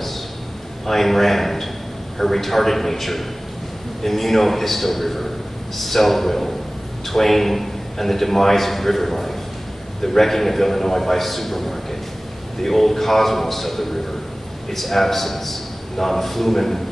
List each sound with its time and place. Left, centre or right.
0.8 s a man's voice: centre